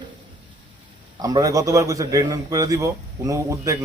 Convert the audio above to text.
আমরা গতবার কইছে ড্রেন করে দিব, কোনো উদ্যোগ।